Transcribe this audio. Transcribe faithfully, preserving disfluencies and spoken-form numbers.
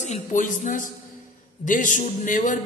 And poisonous. They should never.